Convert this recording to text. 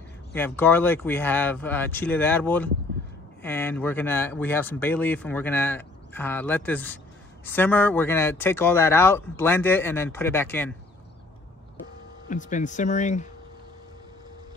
We have garlic, we have chile de árbol, and we have some bay leaf, and we're gonna let this simmer. We're gonna take all that out, blend it, and then put it back in. It's been simmering.